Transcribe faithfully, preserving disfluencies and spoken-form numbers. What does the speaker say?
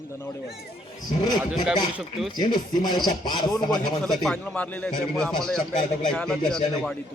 धनावडेवाडी. अजून काय बोलू शकतो? चेंडू सीमारेषा पार सहा दोन वर्ष सलग धावांसाठी. फायनल मारलेले आहे, त्यामुळे आम्हाला यंदा षटकार टाकलाय तेजस खेळायला मिळालेलं याने. वाडीतून.